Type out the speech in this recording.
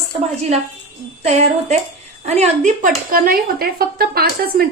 मस्त भाजीला तयार होते आणि अगदी पटकनही होते, फक्त 5च मिनिट.